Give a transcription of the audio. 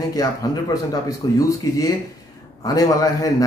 कि आप 100% आप इसको यूज कीजिए। आने वाला है।